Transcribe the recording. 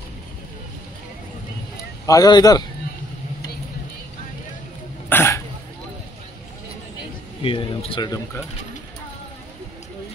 आ जाओ इधर। ये एम्स्टर्डम का।